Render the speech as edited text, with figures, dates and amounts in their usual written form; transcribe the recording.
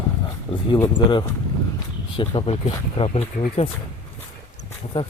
З гілок дерев ще капельки, крапельки летять. А так.